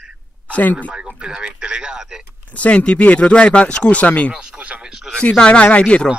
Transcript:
Senti, le mani completamente legate. Senti Pietro, tu hai scusami. Però, scusami. Sì, vai, vai, vai Pietro.